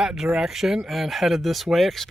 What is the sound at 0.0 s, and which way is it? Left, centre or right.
Speech, centre.